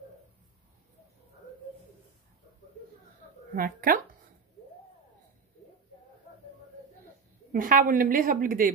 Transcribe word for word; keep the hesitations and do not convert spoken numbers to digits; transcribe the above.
هكا نحاول نمليها بالقدا.